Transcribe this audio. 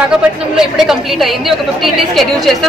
విశాఖపట్నంలో ఇప్పుడే కంప్లీట్ అయ్యింది. ఒక 15 డేస్ షెడ్యూల్ చేస్తాం.